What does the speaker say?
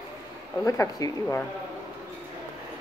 Oh, look how cute you are.